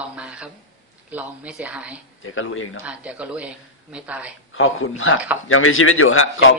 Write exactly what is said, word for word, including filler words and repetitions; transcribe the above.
องมาครับ ลองไม่เสียหาย เดี๋ยวก็รู้เองเนาะ อ่าเดี๋ยวก็รู้เองไม่ตาย ขอบคุณมาก ครับ ยังมีชีวิตอยู่ฮะขอบ